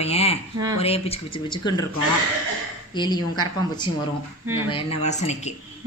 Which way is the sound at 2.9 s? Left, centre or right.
Centre.